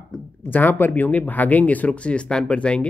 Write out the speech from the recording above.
जहाँ पर भी होंगे भागेंगे, सुरक्षित स्थान पर जाएंगे।